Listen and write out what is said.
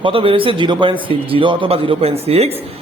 কত বেরোয়েছে? 0.60 অথবা 0.6।